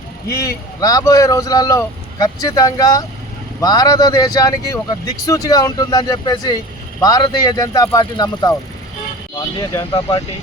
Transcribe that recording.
ఈ రాబోయే రోజులలో ఖచ్చితంగా భారతదేశానికి ఒక దిక్సూచిగా ఉంటుందని చెప్పేసి భారతీయ జనతా పార్టీ నమ్ముతా ఉంది. భారతీయ జనతా పార్టీ.